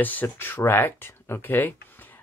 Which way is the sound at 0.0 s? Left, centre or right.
Left.